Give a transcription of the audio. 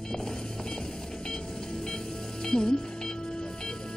Mom.